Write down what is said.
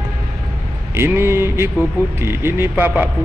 Ini Ibu Budi, ini Bapak.